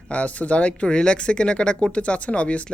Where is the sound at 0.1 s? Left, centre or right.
Left.